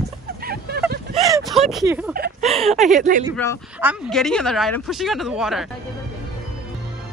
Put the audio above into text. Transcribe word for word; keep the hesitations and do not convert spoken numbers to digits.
Fuck you. I hate Laylee, bro. I'm getting on the ride. I'm pushing under the water.